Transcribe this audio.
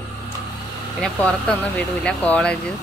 പിന്നെ പുറത്തൊന്നും വിടൂല, കോളേജ്.